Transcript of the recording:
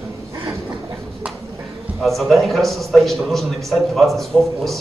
А задание как раз состоит, что нужно написать 20 слов о